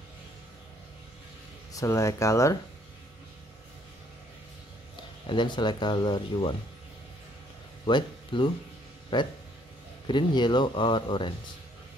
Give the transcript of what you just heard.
Select color and then select color you want: white, blue, red, green, yellow, or orange.